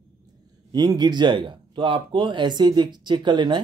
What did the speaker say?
Ink गिर जाएगा। तो आपको ऐसे ही चेक कर लेना है।